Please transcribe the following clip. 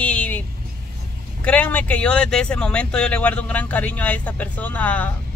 Y créanme que yo desde ese momento yo le guardo un gran cariño a esta persona.